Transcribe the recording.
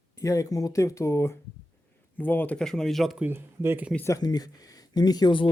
Я як молотив, то бувало таке, що навіть жаткою в деяких місцях не міг його зловити.